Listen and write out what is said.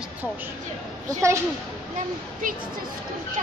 Coś. Dostaliśmy Nam pizzę z kurczakiem.